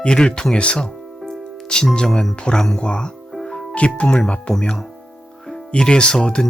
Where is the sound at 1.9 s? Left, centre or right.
Centre.